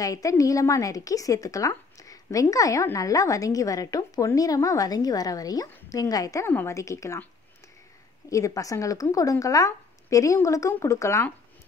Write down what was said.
வெங்காயத்தை நீளமாக நறுக்கி சேர்த்துக்கலாம். வெங்காயம் நல்லா வதங்கி வரட்டும். பொன்னிறமாக வதங்கி வர வரையும் வெங்காயத்தை நம்ம வதக்கிக்கலாம். இது பசங்களுக்கும் கொடுக்கலாம், பெரியவங்களுக்கும் கொடுக்கலாம்.